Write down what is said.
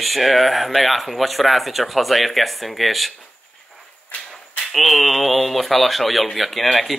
És megálltunk vacsorázni, csak hazaérkeztünk, és most már lassan, hogy aludnia kéne neki.